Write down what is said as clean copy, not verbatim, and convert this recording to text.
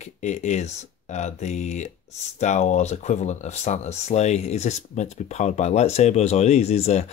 It is the Star Wars equivalent of Santa's sleigh. Is this meant to be powered by lightsabers, or is these